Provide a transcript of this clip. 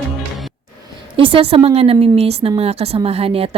Isa sa mga namimiss ng mga kasamahan ni.